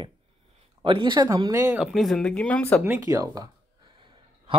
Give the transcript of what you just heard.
और ये शायद हमने अपनी ज़िंदगी में हम सब ने किया होगा।